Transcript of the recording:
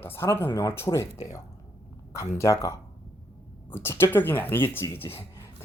산업혁명을 초래했대요. 감자가. 그 직접적인 아니겠지, 그지?